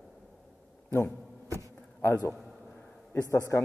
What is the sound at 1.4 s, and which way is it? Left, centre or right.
Insect, right.